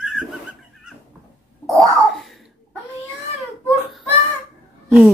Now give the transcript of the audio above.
Ano yan? Pulpa!